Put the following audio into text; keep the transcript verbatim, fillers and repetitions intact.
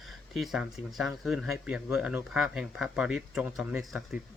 ที่สามสิ่งสร้างขึ้น ให้เปี่ยมด้วยอานุภาพแห่งพระปริตร จงสำเร็จศักดิ์สิทธิ์